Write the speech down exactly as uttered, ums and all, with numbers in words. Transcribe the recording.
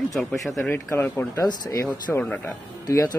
জলপাইয়ের সাথে red colour contrast. এ হচ্ছে ওড়নাটা, দুই হাত।